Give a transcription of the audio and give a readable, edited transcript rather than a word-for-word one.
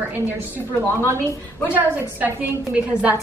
And they're super long on me, which I was expecting because that's